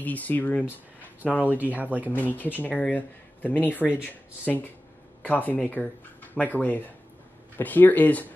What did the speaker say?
EVC rooms. So not only do you have like a mini kitchen area, the mini fridge, sink, coffee maker, microwave, but here is